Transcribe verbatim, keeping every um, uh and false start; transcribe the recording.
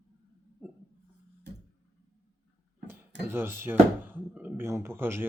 Зараз я вам покажу, як.